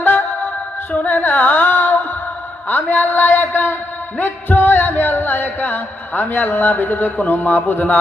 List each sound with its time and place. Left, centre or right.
0.0 s music: left
0.9 s a sound: left
2.6 s music: left